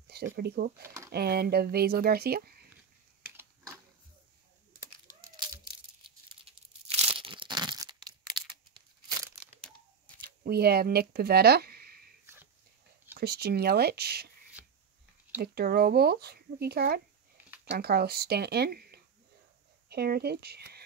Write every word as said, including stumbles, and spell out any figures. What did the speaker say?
Still pretty cool. And a Basil Garcia. We have Nick Pivetta, Christian Yelich, Victor Robles, rookie card, Giancarlo Stanton, Heritage.